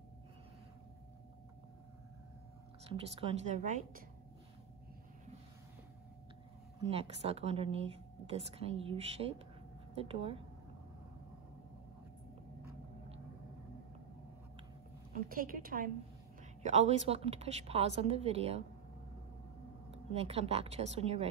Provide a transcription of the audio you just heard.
So I'm just going to the right. Next, I'll go underneath this kind of U shape for the door. And take your time. You're always welcome to push pause on the video and then come back to us when you're ready.